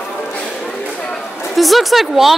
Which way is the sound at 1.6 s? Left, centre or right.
Centre.